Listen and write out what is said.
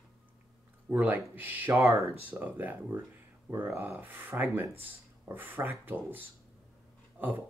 We're like shards of that. We're fragments or fractals of